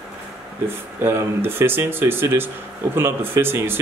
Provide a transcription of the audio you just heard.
The facing. So you see this, open up the facing, you see.